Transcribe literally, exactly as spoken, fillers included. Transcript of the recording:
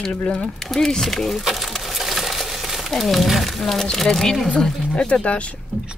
Люблю, ну. Бери себе, я не хочу. Да не, на, на ночь глядя не буду. Это Даша.